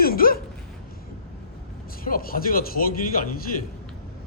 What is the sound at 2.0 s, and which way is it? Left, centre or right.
Speech, left.